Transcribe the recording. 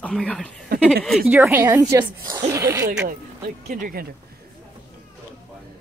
Oh my god. Your hand just... Look, Kendra.